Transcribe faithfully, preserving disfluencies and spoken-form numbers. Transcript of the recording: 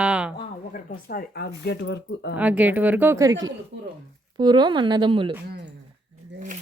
ఒకరికి వస్తుంది ఆ గేట్ వరకు. ఆ గేట్ వరకు ఒకరికి. పూర్వం అన్నదమ్ములు.